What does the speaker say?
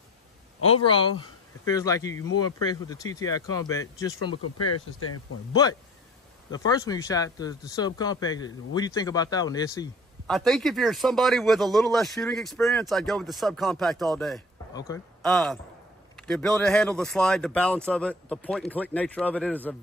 Overall, it feels like you're more impressed with the TTI Combat just from a comparison standpoint. But the first one you shot, the subcompact, what do you think about that one, the SC? I think if you're somebody with a little less shooting experience, I'd go with the subcompact all day. Okay. The ability to handle the slide, the balance of it, the point and click nature of it, it is a